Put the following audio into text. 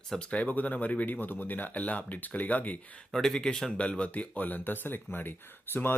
Subscribe ಆಗೋದನ್ನು ಮರಿಬೇಡಿ ಮತ್ತು ಮುಂದಿನ ಎಲ್ಲ ಅಪ್ಡೇಟ್ಸ್ಗಳಿಗಾಗಿ ನೋಟಿಫಿಕೇಶನ್ ಬೆಲ್ ಒತ್ತಿ ಆಲ್ ಅಂತ ಸೆಲೆಕ್ಟ್ ಮಾಡಿ. ಸುಮಾರು.